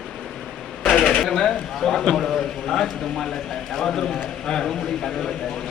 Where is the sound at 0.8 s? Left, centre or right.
Centre.